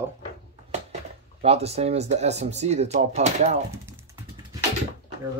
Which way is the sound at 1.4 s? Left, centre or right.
Right.